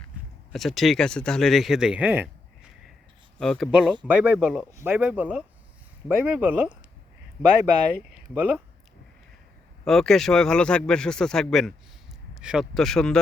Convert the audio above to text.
আচ্ছা ঠিক আছে, তাহলে রেখে দেই। হ্যাঁ ওকে, বলো বাই বাই, বলো বাই বাই, বলো বাই বাই, বলো বাই বাই, বলো। ওকে, সবাই ভালো থাকবেন, সুস্থ থাকবেন, সত্য সুন্দর।